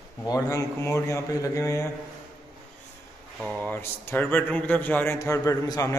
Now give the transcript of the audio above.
Wall हंग commode यहाँ पे लगे हुए हैं। और थर्ड बेडरूम की तरफ जा रहे हैं। थर्ड बेडरूम में सामने।